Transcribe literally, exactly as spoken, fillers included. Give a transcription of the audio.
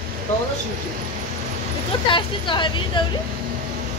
تا شو. تو تشتی صاحبی دوری؟